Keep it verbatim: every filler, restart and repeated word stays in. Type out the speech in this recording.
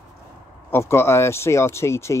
I've got a C R T T.